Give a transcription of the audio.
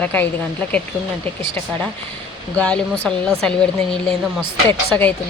5 గంటలకు ఎట్లుందంటే కిష్టకాడ గాలి చల్ల చలి పెడుతుంది, నీళ్ళు ఏందో మస్తు ఎచ్చగా అవుతుంది.